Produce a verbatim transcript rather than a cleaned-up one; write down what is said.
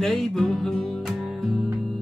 Neighborhood.